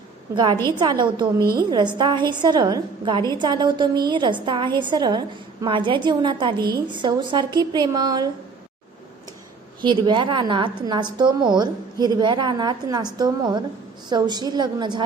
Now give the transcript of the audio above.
गाडी चालवतो मी, रस्ता आहे सरळ. गाडी चालवतो मी, रस्ता आहे सरळ. माझ्या जीवनात आली सौसारखी प्रेमळ. हिरव्या रानात नाचतो मोर, हिरव्या रानात नाचतो मोर. सौशी लग्न झालं.